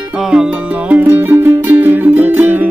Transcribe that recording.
All alone in the